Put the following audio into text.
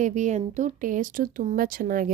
Gravy ಅಂತೂ taste ತುಂಬ ಚೆನ್ನಾಗಿ.